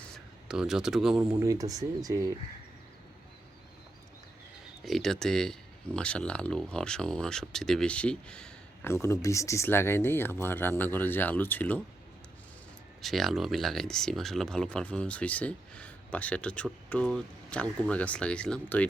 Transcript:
তো যতটুকু আমার মনে হইতেছে যে এইটাতে মাশাআল্লাহ আলু হওয়ার সম্ভাবনা সবচেয়ে বেশি। আমি কোনো বীজ টিজ লাগাই নাই, আমার রান্নাঘরে যে আলু ছিল সেই আলু আমি লাগাই দিছি। মাশাআল্লাহ ভালো পারফরমেন্স হয়েছে। পাশে একটা ছোট্ট চাল কুমড়া গাছ লাগাইছিলাম, তো।